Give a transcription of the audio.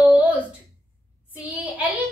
Closed. CL.